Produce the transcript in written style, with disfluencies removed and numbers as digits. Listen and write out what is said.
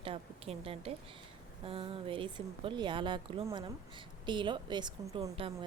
Topic ఏంటంటే very simple. యాలకులు మనం టీలో వేసుకుంటూ ఉంటాం.